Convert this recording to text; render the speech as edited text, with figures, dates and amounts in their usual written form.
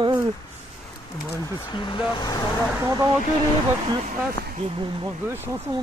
Moi je suis là en attendant que les voitures passent, des moments de chansons.